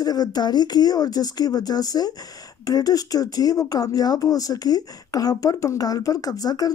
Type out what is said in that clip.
गद्दारी की और जिसकी वजह से ब्रिटिश जो थी वो कामयाब हो सकी कहाँ पर? बंगाल पर कब्जा कर।